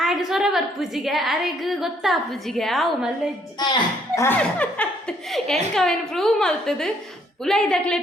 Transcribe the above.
ಆಗ ಸೊರ ಬರ್ಪುಜಿಗೆ ಅರೆಗ್ ಗೊತ್ತಾಪುಜಿಗೆ ಆವು ಮಲ್ಲೆಜ್ಜಿ. ಎಂಕವೇನು ಪ್ರೂವ್ ಮಲ್ತದು ಉಲೈದಕ್ಲೆ.